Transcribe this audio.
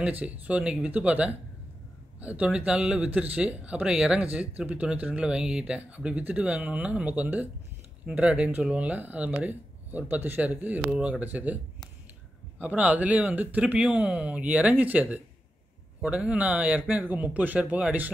இறங்குச்சு. So இன்றைக்கி விற்று பார்த்தேன், 94 விற்றுருச்சு. அப்புறம் இறங்குச்சு, திருப்பி 92 வாங்கிக்கிட்டேன். அப்படி விற்றுட்டு வாங்கினோன்னா நமக்கு வந்து இன்ட்ராடேன்னு சொல்லுவோம்ல, அது மாதிரி ஒரு 10 ஷேருக்கு 20 ரூபா கிடச்சிது. அப்புறம் அதுலேயே வந்து திருப்பியும் இறங்கிச்சு. அது உடனே நான் ஏற்கனவே இருக்க 30 ஷேர் போக அடிஷ்னல்.